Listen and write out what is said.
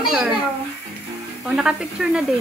Oh, naka-picture na din.